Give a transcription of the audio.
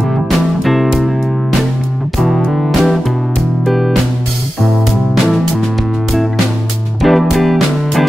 (no speech)